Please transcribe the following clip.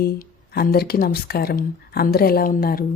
అందరికీ నమస్కారం. అందరూ ఎలా ఉన్నారు?